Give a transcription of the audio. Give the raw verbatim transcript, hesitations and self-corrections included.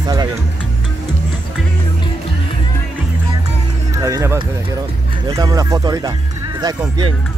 Salga bien. Ahí viene, pues, quiero, quiero darme una foto ahorita. ¿Tú sabes con quién?